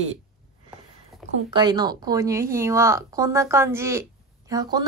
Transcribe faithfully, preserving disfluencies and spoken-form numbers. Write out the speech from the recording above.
今回の購入品はこんな感じ。いや、こんな